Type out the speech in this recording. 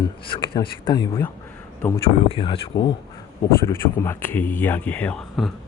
스키장 식당이고요. 너무 조용해가지고 목소리를 조그맣게 이야기해요.